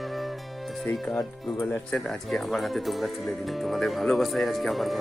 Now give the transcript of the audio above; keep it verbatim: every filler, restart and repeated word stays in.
সেই card Google AdSense আজকে আমার হাতে তোমরা তুলে দিলে। তোমাদের ভালোবাসাই আজকে আমার।